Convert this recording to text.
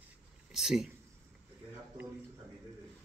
Sí. Hay que dejar todo listo también desde el